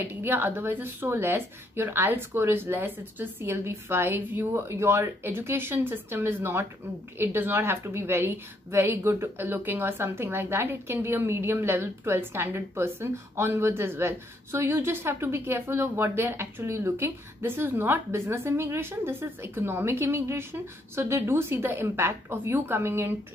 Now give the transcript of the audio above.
Criteria otherwise is so less. Your IELTS score is less, it's just CLB 5. Your education system is not, it does not have to be very, very good looking or something like that. It can be a medium level 12th standard person onwards as well. So you just have to be careful of what they're actually looking. This is not business immigration, this is economic immigration. So they do see the impact of you coming in.